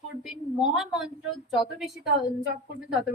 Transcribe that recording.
করবেন, মহামন্ত্র যত বেশি জপ করবেন তত।